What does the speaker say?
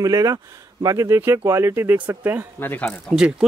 मिलेगा। बाकी देखिए क्वालिटी देख सकते हैं, मैं दिखा देता हूँ जी। कुछ।